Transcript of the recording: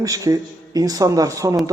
Ki insanlar sonunda.